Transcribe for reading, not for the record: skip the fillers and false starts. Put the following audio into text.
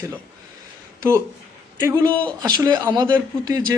তো এগুলো আসলে আমাদের প্রতি যে